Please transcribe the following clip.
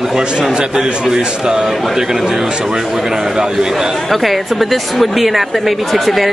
The commercial terms yet, they just released what they're going to do, so we're going to evaluate that. Okay, so but this would be an app that maybe takes advantage